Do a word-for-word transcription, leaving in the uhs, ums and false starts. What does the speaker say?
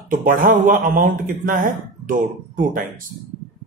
तो बढ़ा हुआ अमाउंट कितना है, दो, टू टाइम्स।